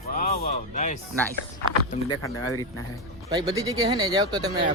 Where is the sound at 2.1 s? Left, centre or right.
Centre.